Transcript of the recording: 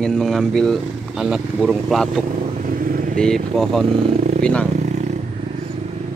Ingin mengambil anak burung pelatuk di pohon pinang.